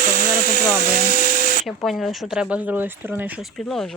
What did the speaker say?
Зараз попробуємо. Ще поняли, що треба з другої сторони щось підложувати.